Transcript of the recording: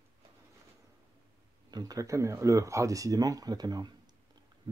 Donc la caméra, ah décidément la caméra.